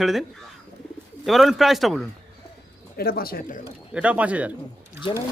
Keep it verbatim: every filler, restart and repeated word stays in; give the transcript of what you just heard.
ছেড়ে দিন। এবার বলুন, প্রাইসটা বলুন। এটা পাঁচ হাজার টাকা লাগবে। এটাও পাঁচ হাজার। জেনুইন।